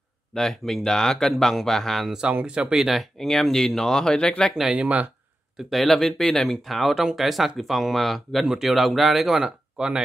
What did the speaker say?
Đây, mình đã cân bằng và hàn xong cái cell pin này. Anh em nhìn nó hơi rách rách này nhưng mà thực tế là viên pin này mình tháo trong cái sạc dự phòng mà gần 1 triệu đồng ra đấy các bạn ạ. Con này.